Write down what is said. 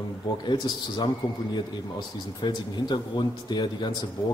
Burg Eltz ist zusammenkomponiert eben aus diesem felsigen Hintergrund, der die ganze Burg